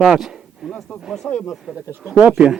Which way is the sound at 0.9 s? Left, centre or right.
Left.